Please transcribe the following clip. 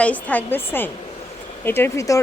Price থাকবে same. এটার ভিতর।